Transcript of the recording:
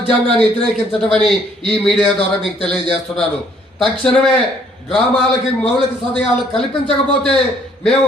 రాజ్యాంగాన్ని వ్యతిరేకించడమని ఈ మీడియా ద్వారా మీకు తెలియజేస్తున్నాను. తక్షణమే గ్రామాలకి మౌలిక సదుపాయాలు కల్పించకపోతే మేము